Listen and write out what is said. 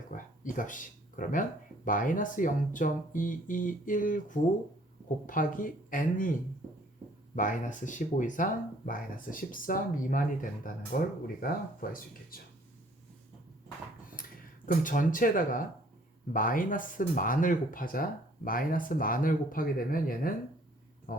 거야, 이 값이. 그러면 마이너스 0.2219 곱하기 n이 마이너스 15 이상 마이너스 14 미만이 된다는 걸 우리가 구할 수 있겠죠. 그럼 전체에다가 마이너스 만을 곱하자. 마이너스 만을 곱하게 되면 얘는